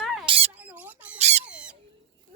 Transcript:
หนูทำไร